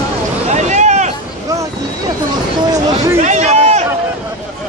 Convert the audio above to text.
Ради этого стоило жить!